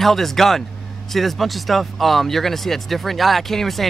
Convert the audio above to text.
Held his gun. See, there's a bunch of stuff you're going to see that's different. I can't even say